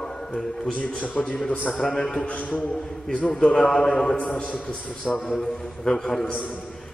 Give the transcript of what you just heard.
Później przechodzimy do sakramentu chrztu i znów do realnej obecności Chrystusa w Eucharystii.